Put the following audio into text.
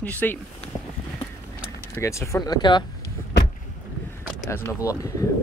Seat. If we get to the front of the car, there's another look.